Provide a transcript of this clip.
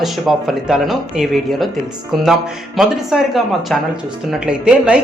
శుభ ఫలితాలను ఈ వీడియోలో తెలుసుకుందాం. మొదటిసారిగా మా ఛానల్ చూస్తున్నట్లయితే లైక్